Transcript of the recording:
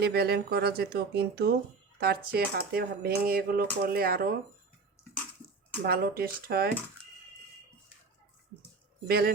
Bellen করা যেত, কিন্তু তার চেয়ে হাতে ভেঙে এগুলো করলে আরও ভালো টেস্ট হয়। বেলেন।